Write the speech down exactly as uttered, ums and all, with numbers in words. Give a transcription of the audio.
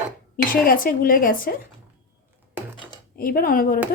মিশে গেছে, গুলে গেছে। এইবার অনবরত।